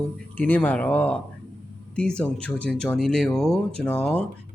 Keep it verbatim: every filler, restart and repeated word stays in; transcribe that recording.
ဒီနေ့မှာတော့သီးစုံချိုချဉ်ကြော်နည်းလေးကိုကျွန်တော်။